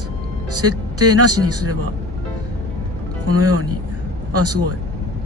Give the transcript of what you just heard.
設定なしにすれば、このように、あ、すごい。